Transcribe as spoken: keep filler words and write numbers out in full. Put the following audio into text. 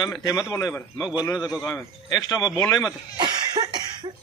थे मत बोलो एक बार, मैं बोलो ना तो काम है एक्स्ट्रा बोलो ही मत।